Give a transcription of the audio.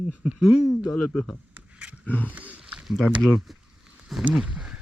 Ale pycha. Także.